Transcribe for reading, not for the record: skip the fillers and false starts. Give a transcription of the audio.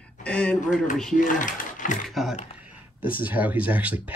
And right over here, we've got, this is how he's actually